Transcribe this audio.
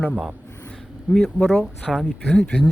마음으로 사람이